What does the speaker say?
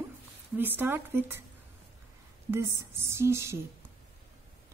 We start with this C shape.